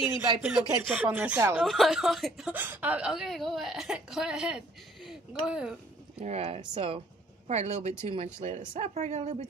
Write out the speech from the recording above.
Anybody put no ketchup on their salad. Oh my God. Okay, go ahead. Go ahead. Go ahead. All right, so probably a little bit too much lettuce. I probably got a little bit.